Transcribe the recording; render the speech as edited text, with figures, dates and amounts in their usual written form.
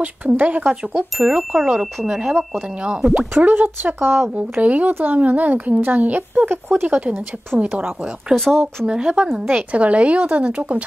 싶은데 해가지고 블루 컬러를 구매를 해봤거든요. 또 블루 셔츠가 뭐 레이어드 하면은 굉장히 예쁘게 코디가 되는 제품이더라고요. 그래서 구매를 해봤는데 제가 레이어드는 조금